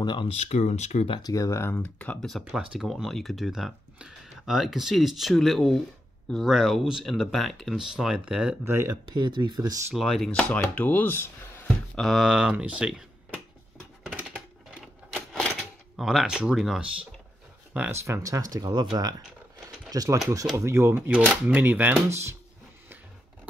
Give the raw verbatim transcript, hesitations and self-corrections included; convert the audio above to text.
Want to unscrew and screw back together and cut bits of plastic and whatnot, you could do that. Uh, you can see these two little rails in the back and side there. They appear to be for the sliding side doors. Um, let me see. Oh, that's really nice. That is fantastic. I love that. Just like your sort of your, your minivans.